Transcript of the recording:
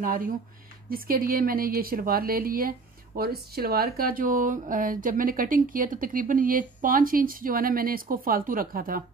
बना रही हूँ, जिसके लिए मैंने ये शलवार ले ली है। और इस शलवार का जो जब मैंने कटिंग किया तो तकरीबन ये 5 इंच जो है ना मैंने इसको फालतू रखा था।